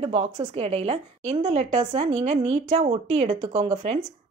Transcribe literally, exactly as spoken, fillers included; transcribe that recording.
பாக்ஸஸ்க்கு இடையில இந்த லெட்டர்ஸை நீங்கள் நீட்டாக ஒட்டி எடுத்துக்கோங்க ஃப்ரெண்ட்ஸ்.